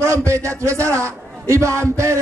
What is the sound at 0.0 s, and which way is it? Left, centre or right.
Speech, right.